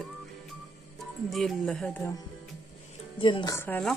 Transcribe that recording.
ديال هذا ديال النخاله.